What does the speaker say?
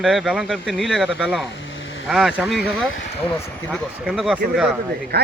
బెల్లం కలిపితే నీళ్ళే కదా బెల్లం. సమయం కదా. అవును, వస్తుంది, కిందికి వస్తుంది. కిందకు వస్తుంది.